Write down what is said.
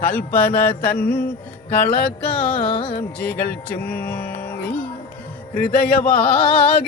കൽപ്പന തൻ കളകാഞ്ചികൾ ചിമ്മി ഹൃദയവാ.